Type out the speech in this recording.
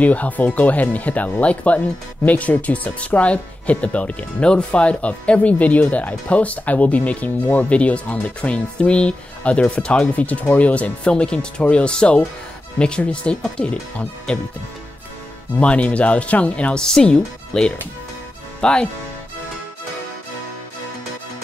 Video helpful, go ahead and hit that like button. Make sure to subscribe, hit the bell to get notified of every video that I post. I will be making more videos on the Crane 3, other photography tutorials and filmmaking tutorials, so make sure to stay updated on everything. My name is Alex Chung, and I'll see you later. Bye!